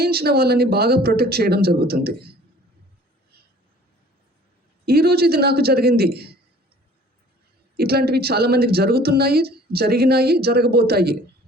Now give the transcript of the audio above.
చేయించిన వాళ్ళని బాగా ప్రొటెక్ట్ చేయడం జరుగుతుంది. ఈరోజు ఇది నాకు జరిగింది. ఇట్లాంటివి చాలామందికి జరుగుతున్నాయి, జరిగినాయి, జరగబోతాయి.